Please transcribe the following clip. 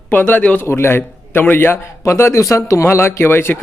15 दिवस उरले आहेत. त्यामुळे या 15 दिवसांत तुम्हाला KYC.